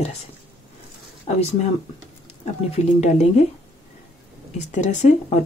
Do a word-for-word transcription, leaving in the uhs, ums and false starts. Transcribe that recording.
तरह से। अब इसमें हम अपनी फिलिंग डालेंगे इस तरह से और।